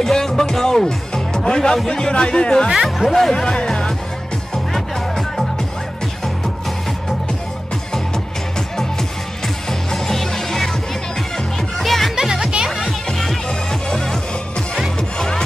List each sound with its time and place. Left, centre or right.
0.0 s speech: centre
2.7 s speech: centre
3.1 s speech: centre
4.7 s music: centre
9.7 s music: centre
12.2 s music: centre
12.8 s music: centre
13.5 s music: centre